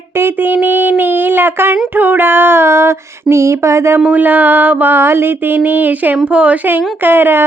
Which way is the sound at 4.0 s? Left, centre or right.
Right.